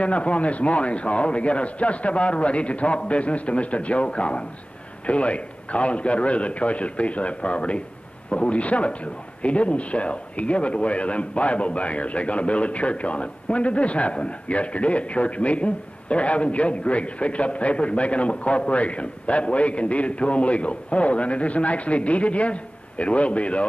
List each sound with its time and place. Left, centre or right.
0.0 s a man's voice: left